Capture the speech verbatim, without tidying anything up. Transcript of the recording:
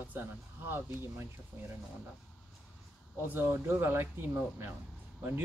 Zijn, dan haben wir Gemeinschaft miteinander. Also, da will ich die Mut machen. Wenn du